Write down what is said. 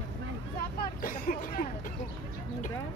Зоопарк дополняют. Ну да.